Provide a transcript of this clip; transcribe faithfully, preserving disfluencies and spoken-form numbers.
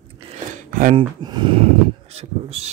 And suppose.